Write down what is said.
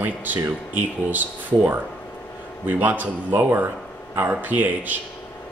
0.2 equals 4. We want to lower our pH.